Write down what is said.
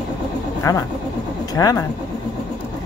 Come on. Come on.